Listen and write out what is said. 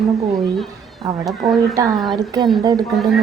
പോയി. അവിടെ പോയിട്ട് ആർക്കും എന്താ എടുക്കേണ്ടതെന്ന്.